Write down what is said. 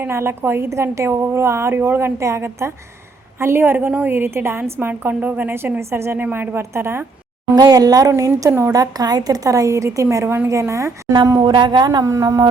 4, 5 ಗಂಟೆ, ಒಬ್ಬೊಬ್ರು 6, 7 ಗಂಟೆ ಆಗತ್ತೆ. ಅಲ್ಲಿವರೆಗೂ ಈ ರೀತಿ ಡ್ಯಾನ್ಸ್ ಮಾಡಿಕೊಂಡು ಗಣೇಶನ ವಿಸರ್ಜನೆ ಮಾಡಿ ಬರ್ತಾರೆ. ಹಂಗೆ ಎಲ್ಲರೂ ನಿಂತು ನೋಡಕ್ಕೆ ಕಾಯ್ತಿರ್ತಾರೆ ಈ ರೀತಿ ಮೆರವಣಿಗೆನ. ನಮ್ಮ ಊರಾಗ ನಮ್ಮ.